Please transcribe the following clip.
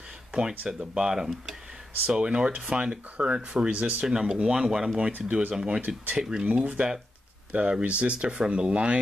points at the bottom. So in order to find the current for resistor number 1, what I'm going to do is I'm going to remove that resistor from the line.